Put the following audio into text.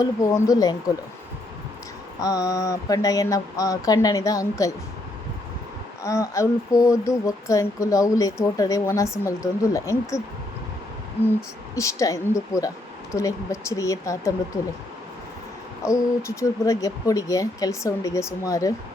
ಅವ್ಲು ಪೋವೊಂದುಲ್ಲ ಎಂಕುಲು. ಪಂಡ ಎನ್ನ ಕಂಡನಿದ ಅಂಕಲ್. ಅವ್ಲು ಪೋದು ಬೊಕ್ಕ ಎಂಕುಲು ಅವ್ಲೆ ತೋಟಡೆ ವನಸ್ ಮಲ್ತೊಂದುಲ್ಲ. ಎಂಕ್ ಇಷ್ಟ ಉಂದು ಪೂರ. ತೂಲೆ ಬಚ್ಚಿರೆ ಏತ್ ಆತುಂಡು ತೂಲೆ. ಅವು ಚೂಚೂರು ಪೂರ ಗೆಪ್ಪೊಡಿಗೆ ಕೆಲಸ ಉಂಡಿಗೆ ಸುಮಾರು.